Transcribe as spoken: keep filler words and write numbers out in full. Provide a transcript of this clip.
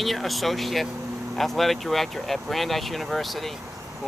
Senior Associate Athletic Director at Brandeis University.